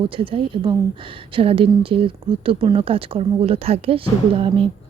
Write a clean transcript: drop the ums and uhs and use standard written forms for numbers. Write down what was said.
পৌঁছে যাই এবং সারাদিন যে গুরুত্বপূর্ণ কাজকর্মগুলো থাকে সেগুলো আমি।